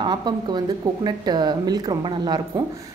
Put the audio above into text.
ஆப்பம்க்கு வந்து coconut milk ரொம்ப நல்லாயிருக்கும்.